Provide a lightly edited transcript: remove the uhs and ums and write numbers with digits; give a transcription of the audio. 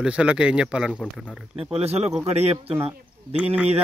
పోలీసులకు ఏం చెప్పాలనుకుంటున్నారు? నేను పోలీసులకు ఒకటి చెప్తున్నా, దీని మీద.